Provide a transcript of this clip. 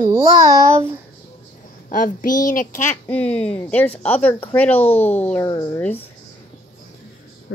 Love of being a captain. There's other critters.